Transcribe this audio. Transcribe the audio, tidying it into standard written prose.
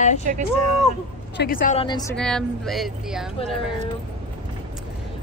Check us out. Check us out on Instagram. Yeah, Twitter. Whatever.